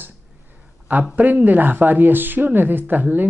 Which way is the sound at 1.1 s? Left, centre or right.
Right.